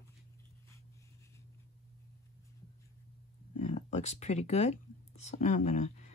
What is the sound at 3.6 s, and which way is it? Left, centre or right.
Speech, left.